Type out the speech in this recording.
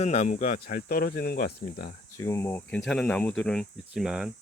나무가 잘 떨어지는 것 같습니다. 지금 뭐 괜찮은 나무들은 있지만.